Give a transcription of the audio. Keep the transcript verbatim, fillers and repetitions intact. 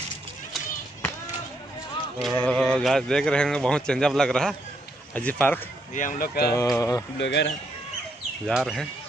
तो गाइस देख रहे हैं बहुत चेंजअप लग रहा है अजी पार्क। ये हम लोग का तो ब्लॉगर है, जा रहे हैं।